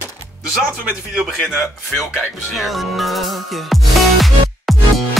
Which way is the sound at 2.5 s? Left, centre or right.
Centre.